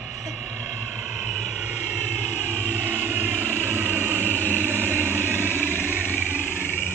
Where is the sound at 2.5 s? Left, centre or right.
Right.